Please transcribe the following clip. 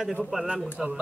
देखो पल्ला में घुसा हुआ।